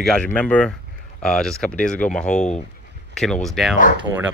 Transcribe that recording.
You guys remember, just a couple days ago, my whole kennel was down, torn up.